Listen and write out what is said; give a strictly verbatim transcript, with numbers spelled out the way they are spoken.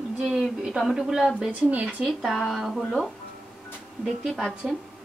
যে টমেটোগুলো বেছে নিয়েছি তা হলো, দেখতেই পাচ্ছেন।